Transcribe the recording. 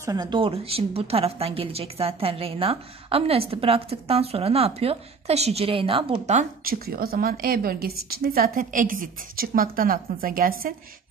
Sonra doğru, şimdi bu taraftan gelecek zaten RNA. Amino asiti bıraktıktan sonra ne yapıyor? Taşıyıcı RNA buradan çıkıyor. O zaman E bölgesi içinde zaten exit, çıkmaktan aklınıza gelsin.